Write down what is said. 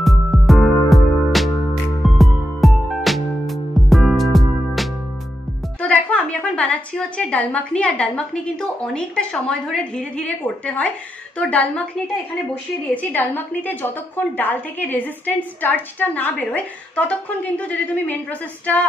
তো দেখো আমি এখন বানাচ্ছি হচ্ছে ডাল মাখনি। আর ডাল মাখনি কিন্তু অনেকটা সময় ধরে ধীরে ধীরে করতে হয়। তো ডাল মাখনিটা এখানে বসিয়ে দিয়েছি। ডাল মাখনিতে যতক্ষণ ডাল থেকে রেজিস্ট্যান্ট স্টার্চটা না বেরোয় ততক্ষণ কিন্তু যদি তুমি মেন প্রসেসটা